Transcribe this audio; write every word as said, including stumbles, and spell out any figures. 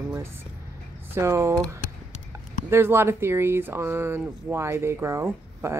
Harmless. So there's a lot of theories on why they grow, but